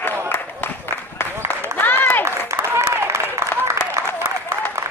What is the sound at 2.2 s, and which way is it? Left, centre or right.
Applause, right.